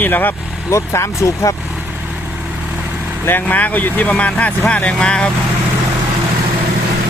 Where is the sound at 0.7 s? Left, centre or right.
Left.